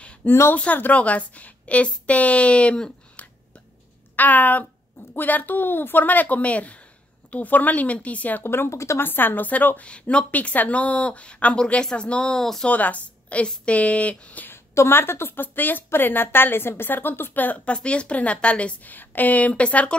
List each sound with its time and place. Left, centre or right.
0.0 s a sound: centre
0.7 s speech: left
4.2 s speech: left
8.5 s speech: left
9.0 s a woman's voice: left; by 12.6 s centre
12.6 s a woman's voice: left
14.5 s a sound: left
15.0 s a woman's voice: left